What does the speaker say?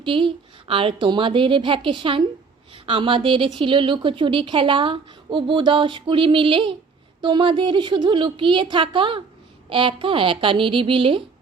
আর তোমাদের ভ্যাকেশান। আমাদের ছিল লুকোচুরি খেলা উবু 10-20 মিলে, তোমাদের শুধু লুকিয়ে থাকা একা একা নিরিবিলে।